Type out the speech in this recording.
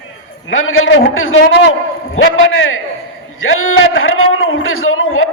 ನಮಗೆಲ್ಲರೂ ಹುಟ್ಟಿಸಿದವನು ಒಬ್ಬನೇ, ಎಲ್ಲ ಧರ್ಮವನ್ನು ಹುಟ್ಟಿಸಿದವನು ಒಬ್ಬ.